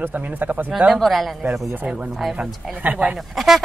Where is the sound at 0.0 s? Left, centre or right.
Right.